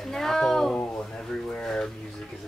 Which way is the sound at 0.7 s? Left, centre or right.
Left.